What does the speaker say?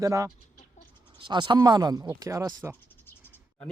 되나? 아, 3만 원. 오케이, 알았어.